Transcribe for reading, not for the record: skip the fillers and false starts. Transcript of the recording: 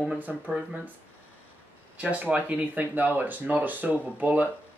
Performance improvements. Just like anything though, it's not a silver bullet.